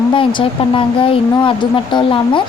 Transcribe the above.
Enjoy பண்ணாங்க. இன்னும் அது மட்டும் இல்லாமல்.